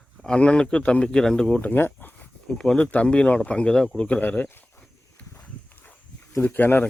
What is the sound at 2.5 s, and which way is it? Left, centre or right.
Speech, centre.